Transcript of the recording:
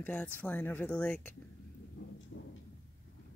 Bats flying over the lake.